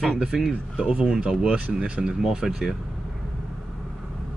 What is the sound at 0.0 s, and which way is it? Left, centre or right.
Speech, centre.